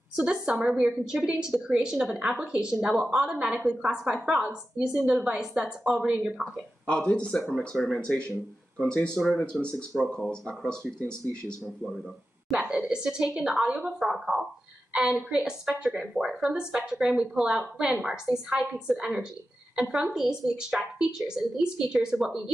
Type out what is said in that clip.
So this summer, we are contributing to the creation of an application that will automatically classify frogs using the device that's already in your pocket. Our dataset from experimentation contains 226 frog calls across 15 species from Florida. Method is to take in the audio of a frog call and create a spectrogram for it. From the spectrogram, we pull out landmarks, these high peaks of energy. And from these, we extract features, and these features are what we